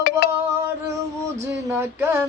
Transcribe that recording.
আবার বুঝি না কেন।